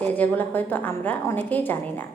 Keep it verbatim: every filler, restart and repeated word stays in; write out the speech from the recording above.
যেগুলো হয়তো আমরা অনেকেই জানি না।